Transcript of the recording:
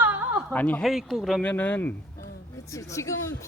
아니, 해 있고 그러면은 그치. 지금은.